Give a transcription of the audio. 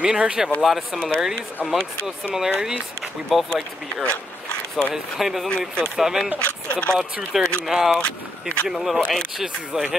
Me and Hershie have a lot of similarities. Amongst those similarities, we both like to be early. So his plane doesn't leave till 7. It's about 2:30 now. He's getting a little anxious. He's like,